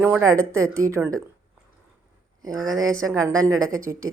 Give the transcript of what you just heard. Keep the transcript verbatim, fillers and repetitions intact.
അടുത്ത് എത്തിയിട്ടുണ്ട്. ഏകദേശം കണ്ടലിന്റെ ഇടയ്ക്ക് ചുറ്റി.